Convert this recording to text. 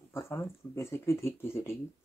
Performance basically ठीक थी city की।